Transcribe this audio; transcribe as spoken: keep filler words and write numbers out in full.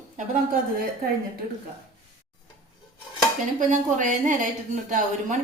അപ്പോൾ നമുക്കത് കഴിഞ്ഞിട്ട് എടുക്കാം. ചിക്കൻ ഇപ്പം ഞാൻ കുറേ നേരമായിട്ടുണ്ട് കേട്ടോ, ഒരു മണി.